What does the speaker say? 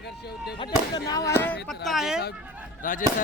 हॉटेलचं नाव आहे, पत्ता आहे. राजेसाहेब.